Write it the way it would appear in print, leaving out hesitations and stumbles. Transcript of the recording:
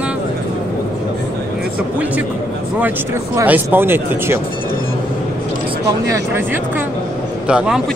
Это пультик, бывает четырехклавишный. А исполнять-то чем? Исполнять розетка, так. Лампочка.